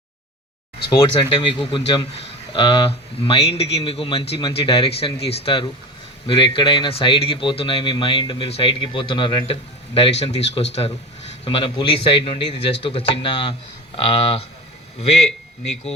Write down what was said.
Sports అంటే మీకు కొంచెం మైండ్కి మీకు మంచి మంచి డైరెక్షన్కి ఇస్తారు. మీరు ఎక్కడైనా సైడ్కి పోతున్నాయి మీ మైండ్, మీరు సైడ్కి పోతున్నారంటే డైరెక్షన్ తీసుకొస్తారు. సో మన పోలీస్ సైడ్ నుండి ఇది జస్ట్ ఒక చిన్న వే మీకు.